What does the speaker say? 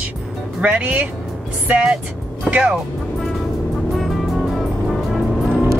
Ready, set, go.